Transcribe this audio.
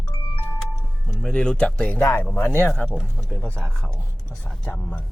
มันไม่ได้รู้จักตัวเองได้ประมาณเนี้ยครับผมมันเป็นภาษาเขาภาษาจำมา